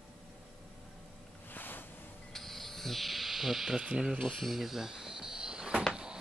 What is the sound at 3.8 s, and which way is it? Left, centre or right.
Speech, right.